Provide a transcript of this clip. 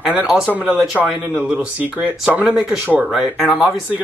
And then also I'm gonna let y'all in a little secret. So I'm gonna make a short, right? And I'm obviously